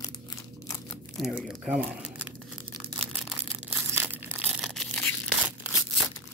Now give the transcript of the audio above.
There we go. Come on.